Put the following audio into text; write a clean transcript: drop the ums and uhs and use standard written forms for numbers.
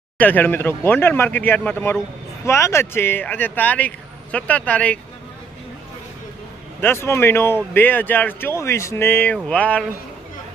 ખેડૂત મિત્રો, ગોંડલ માર્કેટ યાર્ડમાં તમારું સ્વાગત છે. આજે તારીખ 17 તારીખ 10મો મહિનો 2024ને વાર.